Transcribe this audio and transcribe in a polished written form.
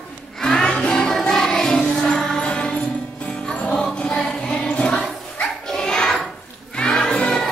I'm gonna let it shine. I won't let anyone get out. I'm gonna